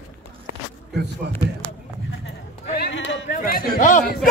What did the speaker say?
Que tu vas perdre. Parce que